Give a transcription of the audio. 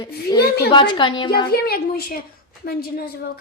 Kubaczka nie ma. Ja wiem, jak mój się będzie nazywał.